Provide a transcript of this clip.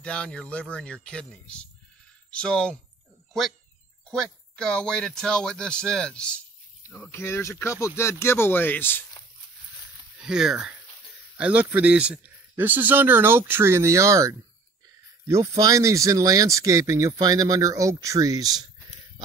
Down your liver and your kidneys. So, quick way to tell what this is. Okay, there's a couple dead giveaways here. I look for these. This is under an oak tree in the yard. You'll find these in landscaping. You'll find them under oak trees.